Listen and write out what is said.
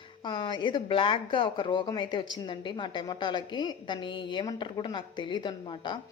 ఏదో బ్లాక్గా ఒక రోగం అయితే వచ్చిందండి మా టమోటాలకి. దాన్ని ఏమంటారు కూడా నాకు తెలియదు అనమాట.